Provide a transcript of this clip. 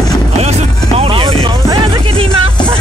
好像是猫脸，好像是 Kitty 猫。